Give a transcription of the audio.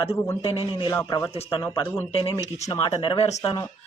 పదవి ఉంటేనే నేను ఇలా ప్రవర్తిస్తాను, పదవి ఉంటేనే మీకు ఇచ్చిన మాట నెరవేరుస్తాను.